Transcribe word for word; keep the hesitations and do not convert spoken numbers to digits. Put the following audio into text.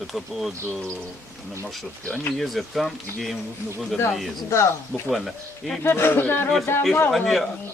По поводу, ну, маршрутки. Они ездят там, где им, ну, выгодно ездить. Да. Буквально. И, э, их- их- они.